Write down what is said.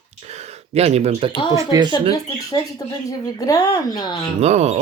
Ja nie byłem taki O, to pośpieszny. 43 to będzie wygrana. No,